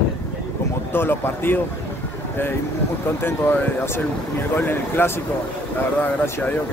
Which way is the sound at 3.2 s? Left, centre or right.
Left.